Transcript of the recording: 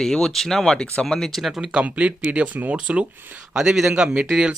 ఏ వచ్చినా వాటికి సంబంధించినటువంటి కంప్లీట్ పీడిఎఫ్ నోట్సులు, అదేవిధంగా మెటీరియల్స్.